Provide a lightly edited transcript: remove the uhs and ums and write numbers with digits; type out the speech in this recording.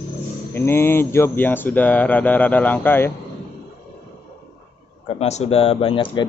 Ini job yang sudah rada-rada langka ya, karena sudah banyak gak.